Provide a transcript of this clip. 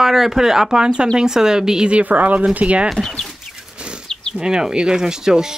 Water, I put it up on something so that it would be easier for all of them to get. I know, you guys are so